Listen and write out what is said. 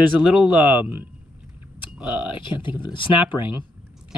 There's a little, I can't think of the snap ring.